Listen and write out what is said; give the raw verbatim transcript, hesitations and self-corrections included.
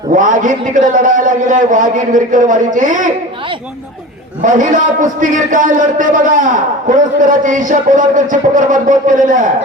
वाघीण तिकडे लढायला गेलाय. वाघीण विरकरवाडीची महिला कुस्तीगीर काय लढते बघा. पुरस्काराची ईशा कोलारकरची पकड मजबूत केलेली आहे.